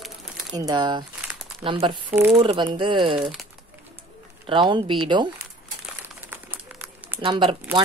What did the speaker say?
இந்த நம்பர் 4 வந்து round பீடும், number 1.